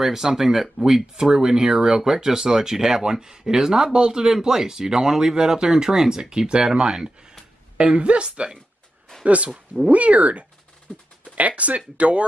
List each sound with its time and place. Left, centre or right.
0.0 s speech: centre
7.7 s speech: right